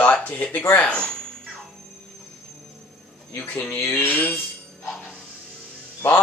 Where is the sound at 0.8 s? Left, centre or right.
Centre.